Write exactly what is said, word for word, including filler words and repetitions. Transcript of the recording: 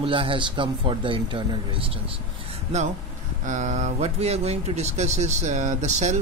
Has come for the internal resistance. Now uh, what we are going to discuss is uh, the cell.